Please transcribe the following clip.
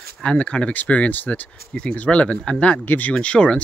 and the kind of experience that you think is relevant. And that gives you insurance.